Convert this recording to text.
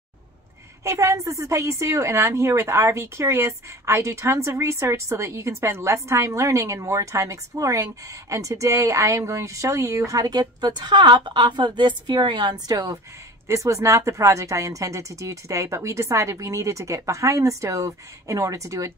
Hey friends, this is Peggy Sue and I'm here with RV Curious. I do tons of research so that you can spend less time learning and more time exploring. And today I am going to show you how to get the top off of this Furrion stove. This was not the project I intended to do today, but we decided we needed to get behind the stove in order to do a